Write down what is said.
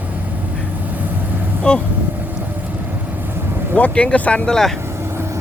โอ้ หัวเก๋งก็สั่นตะละ